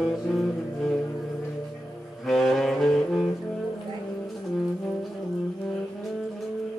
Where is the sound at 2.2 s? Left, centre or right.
Centre.